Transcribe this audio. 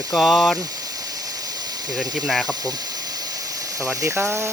ก่อน เจอกันคลิปหน้าครับผม สวัสดีครับ